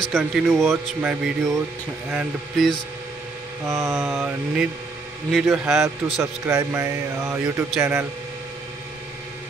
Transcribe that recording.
Continue watch my video and please need your help to subscribe my YouTube channel.